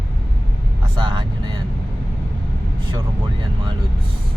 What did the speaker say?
Asahan nyo na yan. Sure ball yan mga lods.